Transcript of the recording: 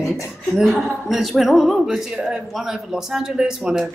And then she went on and on. One over Los Angeles, one over